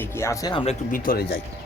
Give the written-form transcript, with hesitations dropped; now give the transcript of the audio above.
কি আসে, আমরা একটু ভিতরে যাই।